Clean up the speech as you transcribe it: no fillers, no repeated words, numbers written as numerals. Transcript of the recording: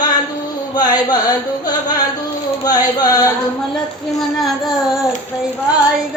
बांधू बाय बांधू ग बांधू बाय बांधू. राम लक्ष्मण ग सईबाई.